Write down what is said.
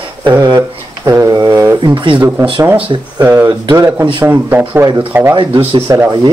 Une prise de conscience de la condition d'emploi et de travail de ces salariés.